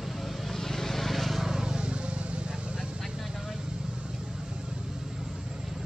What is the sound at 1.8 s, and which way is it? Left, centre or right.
Vehicle, right.